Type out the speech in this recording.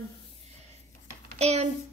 And